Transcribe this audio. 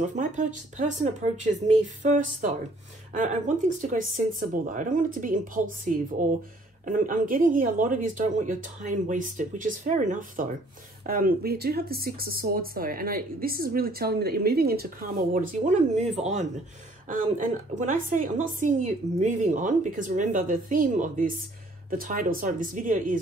If my person approaches me first, though, I want things to go sensible, though. I don't want it to be impulsive or... And I'm getting here, a lot of you don't want your time wasted, which is fair enough, though. We do have the Six of Swords, though, and this is really telling me that you're moving into calmer waters. You want to move on. And when I say I'm not seeing you moving on, because remember the theme of this, the title, sorry, of this video is